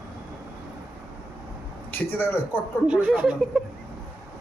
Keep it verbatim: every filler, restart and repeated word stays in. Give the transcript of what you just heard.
খেতে থাকলে কটকট করে কামড়াবে।